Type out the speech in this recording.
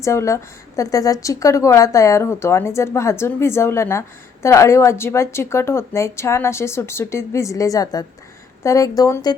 भिजवलं तर त्याचा चिकट गोळा तयार होतो आणि जर भाजून भिजवलं ना तर अळीव अजिबात चिकट होत नाही, छान असे सुटसुटीत भिजले जातात. तर एक 2 ते